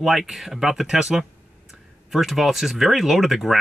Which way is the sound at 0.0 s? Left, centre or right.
Centre.